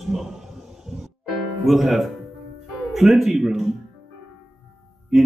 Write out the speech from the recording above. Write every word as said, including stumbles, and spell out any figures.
We'll have plenty room.